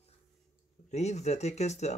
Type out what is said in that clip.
Read the text.